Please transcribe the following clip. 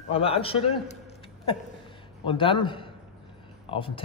Einmal anschütteln und dann auf den